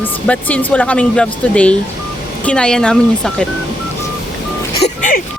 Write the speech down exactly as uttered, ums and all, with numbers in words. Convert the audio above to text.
But since wala kaming gloves today, kinaya namin yung sakit.